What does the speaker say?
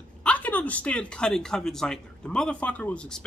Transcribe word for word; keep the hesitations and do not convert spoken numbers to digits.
I can understand cutting Kevin Zeitler. The motherfucker was expensive.